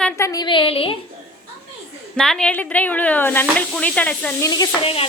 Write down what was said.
ಅಂತ ನೀವೇ ಹೇಳಿ. ನಾನು ಹೇಳಿದ್ರೆ ಇವಳು ನನ್ನ ಮೇಲೆ ಕುಣಿತಾಳೆ ಸರ್, ನಿನಗೆ ಸರಿಯಾಗಿ.